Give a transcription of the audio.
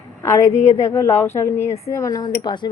আর এদিকে দেখো লাউ শাক নিয়ে এসেছে, মানে আমাদের পাশে।